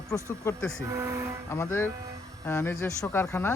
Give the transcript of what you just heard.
প্রস্তুত করতেছি আমাদের নিজস্ব কারখানা।